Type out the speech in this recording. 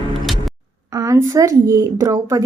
Answer A Draupadi.